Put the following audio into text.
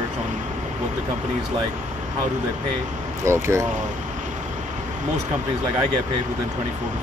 On what the company is like, how do they pay. Okay. Most companies, like I get paid within 24 to